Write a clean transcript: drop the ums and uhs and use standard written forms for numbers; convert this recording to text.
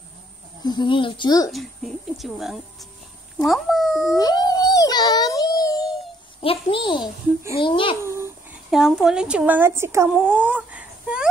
Lucu. Lucu banget. Mama. Mami. Nyet nih. Nyet. Ya ampun, lucu banget sih kamu.